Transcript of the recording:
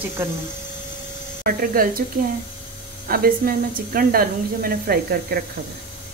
Chicken में। मटर गल चुके हैं, अब इसमें मैं चिकन डालूंगी जो मैंने फ्राई करके रखा था।